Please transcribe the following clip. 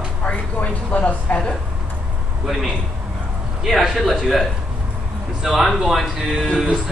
Are you going to let us edit? What do you mean? Yeah, I should let you edit. And so I'm going to